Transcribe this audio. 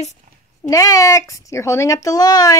Next, you're holding up the line.